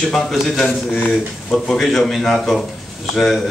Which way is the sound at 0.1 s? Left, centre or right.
Centre.